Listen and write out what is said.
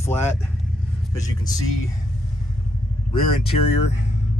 Flat, as you can see, rear interior.